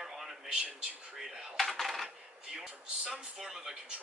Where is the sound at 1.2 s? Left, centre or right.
Centre.